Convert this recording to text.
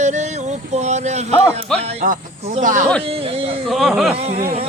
উপর হায় হায়।